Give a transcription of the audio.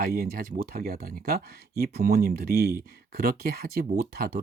ing 하지 못하게 하다니까 이 부모님들이 그렇게 하지 못하도록.